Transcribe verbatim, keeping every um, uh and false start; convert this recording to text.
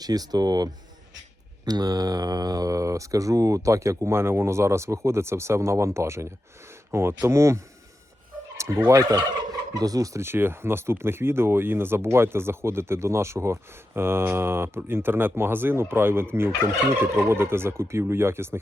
Чисто е- скажу так, як у мене воно зараз виходить, це все в навантаження. От, тому бувайте, до зустрічі в наступних відео і не забувайте заходити до нашого е- інтернет-магазину Private Milk and Meat і проводити закупівлю якісних.